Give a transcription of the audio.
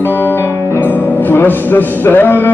Просто старый.